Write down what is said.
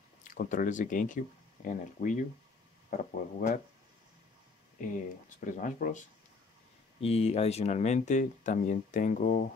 controles de GameCube en el Wii U para poder jugar Super Smash Bros. Y adicionalmente también tengo